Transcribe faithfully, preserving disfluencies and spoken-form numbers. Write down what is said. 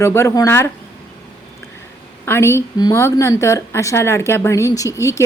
बरोबर होणार आणि मग नंतर अशा लाडक्या बहिणींची ई के.